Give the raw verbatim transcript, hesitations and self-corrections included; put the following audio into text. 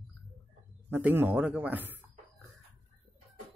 Nó tính mổ rồi các bạn.